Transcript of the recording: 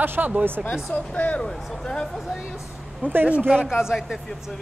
Rachador isso aqui. Mas solteiro, ué. Solteiro vai fazer isso. Não tem ninguém. Deixa o cara casar e ter filho pra você ver.